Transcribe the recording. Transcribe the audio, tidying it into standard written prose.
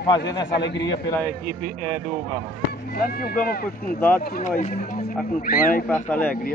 Fazendo essa alegria pela equipe do Gama. Sabe que o Gama foi fundado, que nós acompanhamos e faz essa alegria.